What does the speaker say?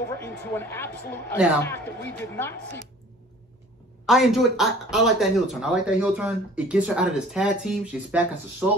Over into an absolute attack that we did not see. I enjoyed, I like that heel turn. I like that heel turn. It gets her out of this tag team. She's back as a solo.